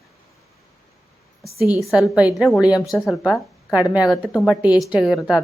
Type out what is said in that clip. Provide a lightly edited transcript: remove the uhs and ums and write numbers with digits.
ಸಿಹಿ ಸ್ವಲ್ಪ ಇದ್ದರೆ ಹುಳಿ ಅಂಶ ಸ್ವಲ್ಪ ಕಡಿಮೆ ಆಗುತ್ತೆ, ತುಂಬ ಟೇಸ್ಟಿಯಾಗಿರುತ್ತೆ.